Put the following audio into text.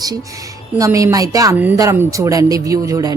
ఇంకా మేమైతే అందరం చూడండి వ్యూ చూడండి.